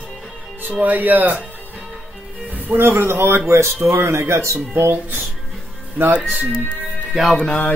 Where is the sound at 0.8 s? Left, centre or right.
Right.